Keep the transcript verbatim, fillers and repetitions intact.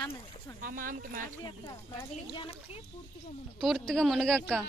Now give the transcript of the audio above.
పూర్తిగా మునుగక్క.